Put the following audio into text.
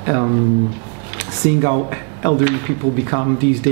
Seeing how elderly people become these days.